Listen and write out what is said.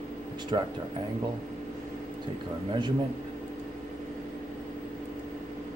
Extract our angle, take our measurement.